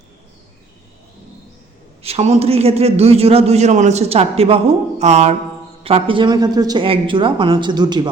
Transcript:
সামন্তরিক ক্ষেত্রে দুই জোড়া, দুই জোড়া মানে হচ্ছে চারটি বাহু, আর ট্রাপিজিয়ামের ক্ষেত্রে হচ্ছে এক জোড়া মানে হচ্ছে দুটি বাহু।